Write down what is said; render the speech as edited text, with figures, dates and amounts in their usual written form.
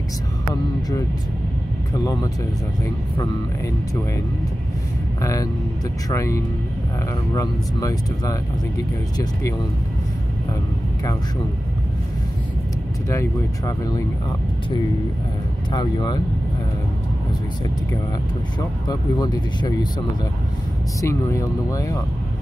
600 kilometers, I think, from end to end, and the train runs most of that. I think it goes just beyond Kaohsiung. Today we're traveling up to Taoyuan, as we said, to go out to a shop, but we wanted to show you some of the scenery on the way up.